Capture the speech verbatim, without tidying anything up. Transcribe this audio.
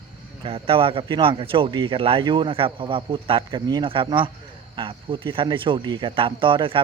ก็แต่ว่ากับพี่น้องก็โชคดีกันหลายอยู่นะครับเพราะว่าผู้ตัดก็มีนะครับเนาะอ่าผู้ที่ท่านได้โชคดีก็ตามต่อเด้อครับ